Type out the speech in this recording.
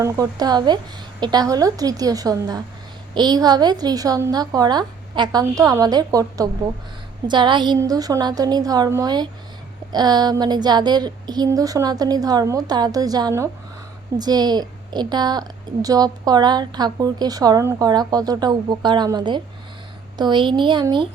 করতে হবে। এটা হলো তৃতীয় সন্ধ্যা। এইভাবে ত্রিসন্ধ্যা করা একান্ত আমাদের কর্তব্য। যারা হিন্দু সনাতনী ধর্মে মানে যাদের হিন্দু সনাতনী ধর্ম তারা তো জানো যে এটা জপ করা, ঠাকুরকে স্মরণ করা কতটা উপকার আমাদের। তো এই নিয়ে আমি।